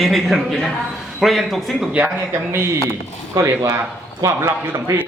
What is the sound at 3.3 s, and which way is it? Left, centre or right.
A man's voice, right.